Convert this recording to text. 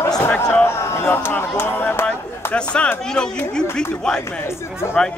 Respect y'all, and y'all trying to go on that right. That's science. You know, you beat the white man, right?